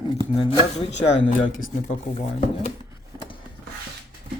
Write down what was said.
Надзвичайно якісне пакування.